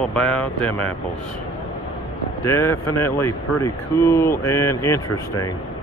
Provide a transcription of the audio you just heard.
About them apples. Definitely pretty cool and interesting.